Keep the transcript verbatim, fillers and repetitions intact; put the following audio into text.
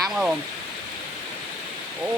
ำครับผม โอ้